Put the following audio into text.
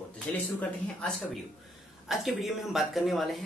तो चलिए शुरू करते हैं आज का वीडियो। आज के वीडियो में हम बात करने वाले हैं।